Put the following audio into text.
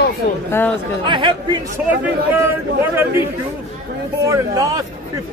That was good. I have been solving world issue for last 50.